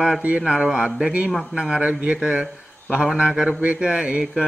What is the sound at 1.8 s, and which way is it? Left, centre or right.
Speech, right.